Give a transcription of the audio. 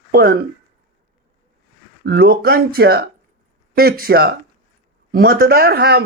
पण लोकांच्या पेक्षा मतदार हा.